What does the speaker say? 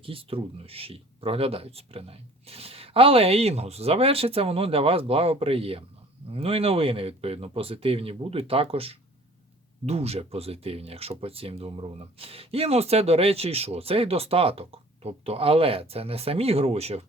Якісь труднощі проглядаються принаймні. Але Інгус, завершиться воно для вас благоприємно. Ну і новини, відповідно, позитивні будуть також дуже позитивні, якщо по цим двом рунам. Інгус це, до речі, що? Це і достаток. Тобто, але це не самі гроші.